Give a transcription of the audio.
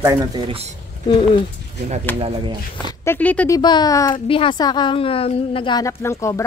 Tayo ng terrace. Doon natin ilalagay yan. Teklito, di ba bihasa kang naghanap ng cobra?